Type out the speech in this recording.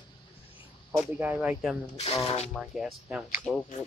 Hope you guys like them, I guess them clothes.